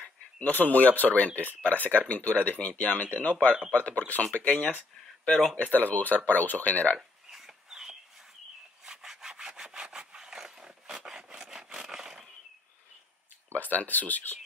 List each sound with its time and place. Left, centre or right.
0.4 s speech: left
5.6 s speech: left
7.3 s a sound: centre
8.8 s sawing: centre
11.1 s rub: centre
13.5 s speech: left